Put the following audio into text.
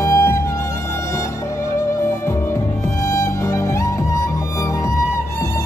(no speech)